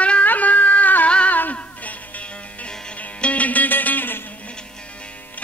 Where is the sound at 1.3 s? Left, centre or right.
Left.